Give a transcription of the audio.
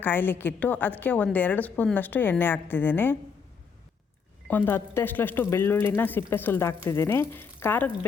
ಕಾಯ್ಲಿಕ್ಕಿಟ್ಟು ಅದಕ್ಕೆ 1-2 ಸ್ಪೂನ್ನಷ್ಟು ಎಣ್ಣೆ ಹಾಕ್ತಿದ್ದೀನಿ. ಒಂದು 10 ಎಷ್ಟಲಷ್ಟು ಬೆಳ್ಳುಳ್ಳಿನ ಸಿಪ್ಪೆ ಸುಲಿದು ಹಾಕ್ತಿದ್ದೀನಿ. ಖಾರಕ್ಕೆ.